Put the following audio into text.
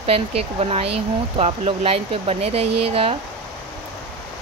Pancake बनाई हूँ, तो आप लोग लाइन पे बने रहिएगा।